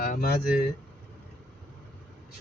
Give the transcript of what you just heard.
মাঝে।